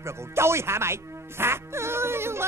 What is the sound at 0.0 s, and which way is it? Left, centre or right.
A woman's voice, right.